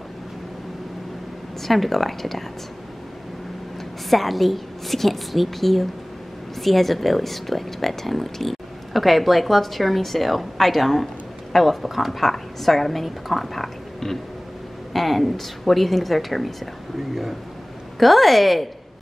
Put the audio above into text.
It's time to go back to Dad's. Sadly, she can't sleep here. She has a very strict bedtime routine. Okay, Blake loves tiramisu. I don't. I love pecan pie, so I got a mini pecan pie. And what do you think of their tiramisu? Pretty good. Good.